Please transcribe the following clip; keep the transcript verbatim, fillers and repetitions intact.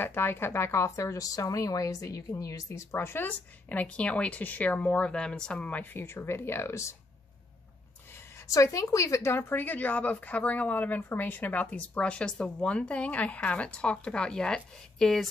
That die cut back off. There are just so many ways that you can use these brushes, and I can't wait to share more of them in some of my future videos. So I think we've done a pretty good job of covering a lot of information about these brushes. The one thing I haven't talked about yet is